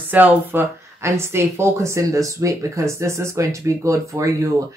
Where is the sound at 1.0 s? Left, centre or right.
Right.